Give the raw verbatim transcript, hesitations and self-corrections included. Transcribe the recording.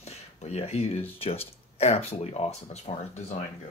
But yeah, he is just absolutely awesome as far as design goes.